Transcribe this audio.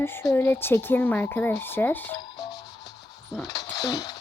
Şöyle çekelim arkadaşlar.